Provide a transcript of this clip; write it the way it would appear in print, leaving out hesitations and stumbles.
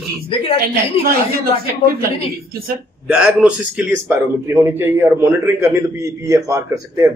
लेकिन क्यों sir? Diagnosis के लिए स्पायरोमेट्री होनी चाहिए और मॉनिटरिंग करनी तो PFR कर सकते हैं।